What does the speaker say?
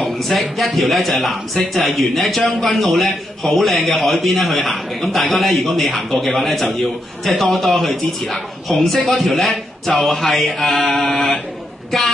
紅色，一條咧就係藍色，就係沿咧將軍澳咧好靚嘅海邊咧去行嘅。咁大家咧如果未行過嘅話咧，就要即係多多去支持啦。紅色嗰條咧就係加。